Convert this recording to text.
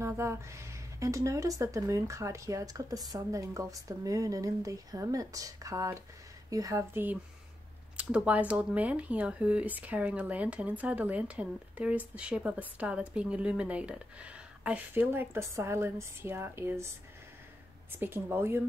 Another. And notice that the moon card here, it's got the sun that engulfs the moon, and in the Hermit card, you have the wise old man here who is carrying a lantern. Inside the lantern, there is the shape of a star that's being illuminated. I feel like the silence here is speaking volumes.